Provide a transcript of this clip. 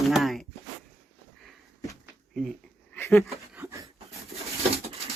ง่าย นี่